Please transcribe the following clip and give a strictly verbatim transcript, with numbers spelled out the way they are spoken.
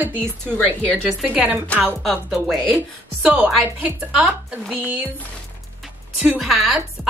With these two right here just to get them out of the way. So I picked up these two hats.